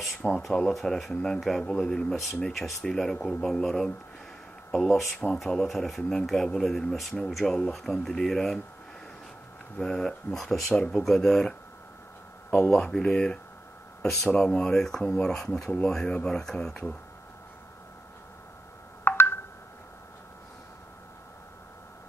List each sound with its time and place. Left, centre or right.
0.3 s speech: centre
9.8 s speech: centre
12.7 s speech: centre
19.1 s telephone dialing: left